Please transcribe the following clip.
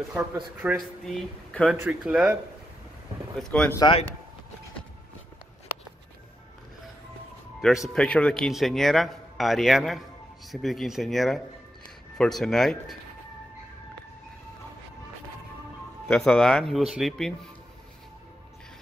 The Corpus Christi Country Club. Let's go inside. There's a picture of the quinceañera, Ariana. She's gonna be the quinceañera for tonight. That's Adan, he was sleeping.